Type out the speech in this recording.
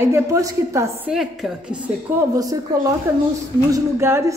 Aí depois que tá seca, que secou, você coloca nos lugares.